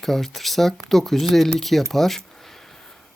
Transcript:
Çıkartırsak 952 yapar.